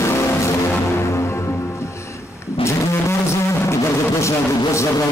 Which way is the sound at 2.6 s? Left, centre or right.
Left.